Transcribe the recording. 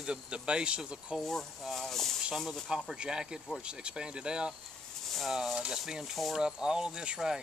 The base of the core, some of the copper jacket where it's expanded out, that's being tore up. All of this right.